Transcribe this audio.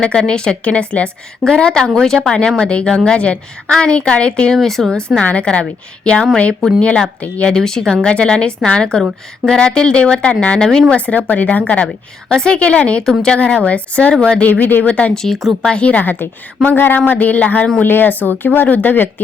करणे शक्य नसल्यास घरात आंघोळीच्या पाण्यामध्ये गंगाजल आणि काळे तीळ मिसळून स्नान करावे. यामुळे पुण्य लाभते. या दिवशी गंगाजलाने स्नान करून घरातील देवतांना नवीन वस्त्र परिधान करावे. असे केल्याने तुमच्या घरावर सर्व देवी देवतांची कृपाही राहते. मग घरामध्ये लहान मुले असो किंवा वृद्ध व्यक्ती.